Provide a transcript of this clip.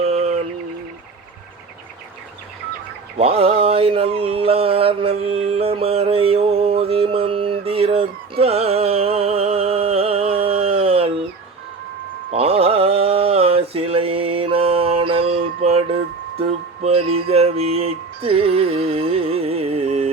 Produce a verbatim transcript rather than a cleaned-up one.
வாய் நல்லார் நல்ல மறையோதி மந்திரத்தால் பாசிலை நாணல் படுத்து பரிதவியைத்து.